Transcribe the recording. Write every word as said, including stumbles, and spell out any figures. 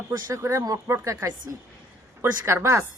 পরিষ্কার করে মটমটকা খাইছি, পরিষ্কার বাস।